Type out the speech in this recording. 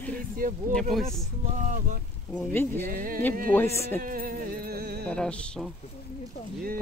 Не бойся. Слава. Видишь? Не бойся. Хорошо.